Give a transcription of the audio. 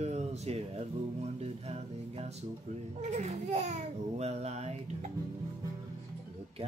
Girls here ever wondered how they got so pretty? Well, I do. Look.